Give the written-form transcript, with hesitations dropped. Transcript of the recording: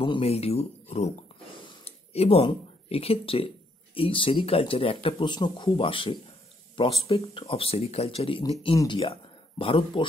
Mildew রোগ। এবং এক্ষেত্রে এই সেরিকালচারে একটা প্রশ্ন খুব আসে, prospect of sericulture in India, Bharatvarsha.